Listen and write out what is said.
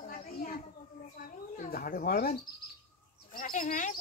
ঘাটে পারবেন? ঘাটে হ্যাঁ।